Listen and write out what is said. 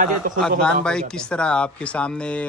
अदनान भाई, किस तरह आपके सामने?